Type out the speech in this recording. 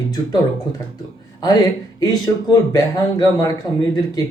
ইজ্জতটা রক্ষা থাকতো। আরে এই সকল বেহাঙ্গা মার্কা মেয়েদেরকে।